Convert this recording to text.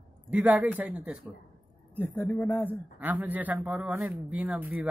विभागै छैन त्यसको। त्यस्ता नि बनाएको छ। आफ्नो जेठान पर्यो भने बिना विभाग।